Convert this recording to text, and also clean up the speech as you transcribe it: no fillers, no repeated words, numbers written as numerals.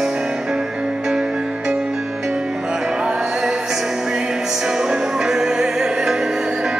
My eyes have been so red.